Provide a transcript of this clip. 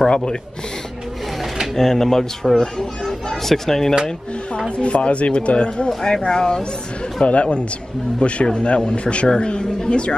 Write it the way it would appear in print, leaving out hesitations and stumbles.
Probably. And the mugs for $6.99. Fozzie with the eyebrows. Well, that one's bushier than that one for sure. I mean, he's your